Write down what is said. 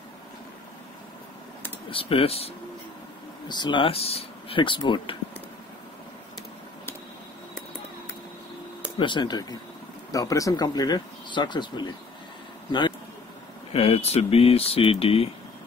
Space slash fixboot. Press enter key. The operation completed successfully. Now HBCD.